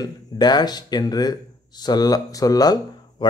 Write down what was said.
Dash என்று சொல்லால்.